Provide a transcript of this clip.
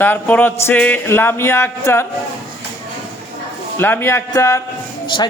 তারপর হচ্ছে লামিয়া আক্তার, লামিয়া আক্তার।